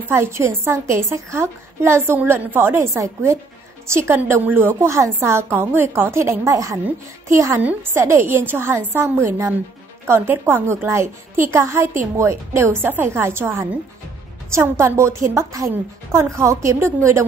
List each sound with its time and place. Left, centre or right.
0.1 s a woman's voice: right
2.9 s a woman's voice: right
3.9 s a woman's voice: right
6.4 s a woman's voice: right
12.8 s a woman's voice: right